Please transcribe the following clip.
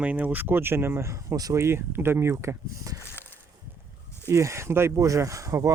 І неушкодженими у свої домівки. І дай Боже вам.